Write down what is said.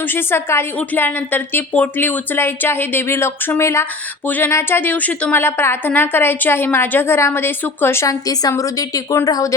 दिवशी सकाळी उठल्यानंतर ती पोटली उचलायची आहे. देवी लक्ष्मीला पूजनाच्या दिवशी तुम्हाला प्रार्थना करायची आहे, माझ्या घरामध्ये सुख, शांती, समृद्धी टिकून राहू दे.